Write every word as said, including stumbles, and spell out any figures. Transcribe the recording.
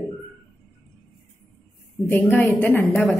வெங்காயத்தை நல்லா வத.